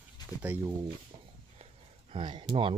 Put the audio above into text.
เป็นตาอยู่ หายนอน